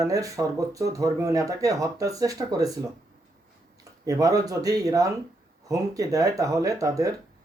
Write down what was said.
ইরানের সর্বোচ্চ ধর্মীয় নেতাকে হত্যার চেষ্টা করেছিল। এবারও যদি ইরান হুমকি দেয়, তাহলে তাদের